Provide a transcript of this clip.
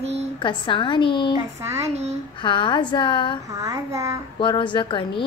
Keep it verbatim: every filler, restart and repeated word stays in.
Kasani. Kasani. Haza. Haza. Warazaqani.